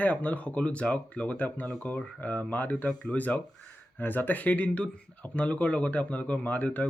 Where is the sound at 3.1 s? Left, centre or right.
Left.